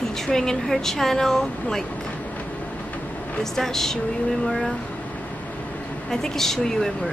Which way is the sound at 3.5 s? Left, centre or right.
Centre.